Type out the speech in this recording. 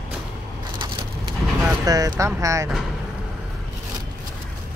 T82 nè.